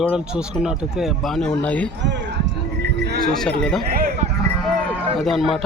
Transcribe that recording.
దూడలు చూసుకున్నట్టయితే బాగానే ఉన్నాయి, చూశారు కదా, అదే అన్నమాట.